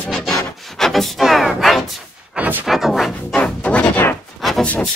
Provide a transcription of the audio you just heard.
Again. And this is the right. I almost forgot the one. The winner there. And this is.